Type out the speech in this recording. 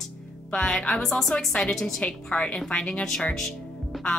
But I was also excited to take part in finding a church.